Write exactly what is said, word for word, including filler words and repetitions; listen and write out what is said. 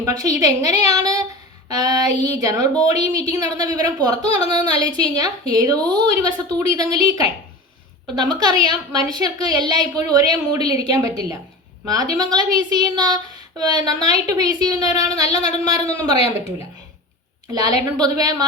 പക്ഷേ ഇതെങ്ങനെയാണ് ഈ general body meeting നടന്ന വിവരം പുറത്ത് നടന്നതെന്ന് ആലോചിച്ച് കഴിഞ്ഞാൽ ഏതോ ഒരു വശത്തൂടി ഇതങ്ങ് ലീക്കായി. അപ്പം നമുക്കറിയാം, മനുഷ്യർക്ക് എല്ലായ്പ്പോഴും ഒരേ മൂഡിലിരിക്കാൻ പറ്റില്ല. മാധ്യമങ്ങളെ ഫേസ് ചെയ്യുന്ന, നന്നായിട്ട് ഫേസ് ചെയ്യുന്നവരാണ് നല്ല നടന്മാരെന്നൊന്നും പറയാൻ പറ്റൂല. ലാലേട്ടൻ പൊതുവേ.